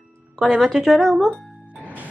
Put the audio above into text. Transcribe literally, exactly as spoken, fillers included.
過嚟嘛，追追啦，好冇？